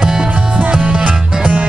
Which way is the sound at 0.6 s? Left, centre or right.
Right.